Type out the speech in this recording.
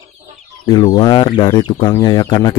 Di luar dari tukangnya ya, karena